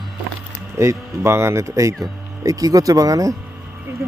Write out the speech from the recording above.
এই বাগানে এই তো, এই কি করছো বাগানে?